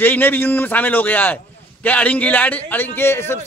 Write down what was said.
JEE ने भी union में शामिल हो गया है कि अड़िंगी लाइट अड़िंगे।